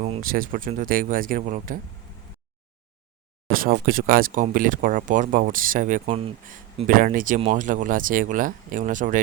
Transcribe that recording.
এবং শেষ পর্যন্ত দেখবে আজকের ব্লগটা। সব কিছু কাজ কমপ্লিট করার পর বাবুর্চি সাহেব এখন বিরিয়ানির যে মশলাগুলো আছে এগুলো সব।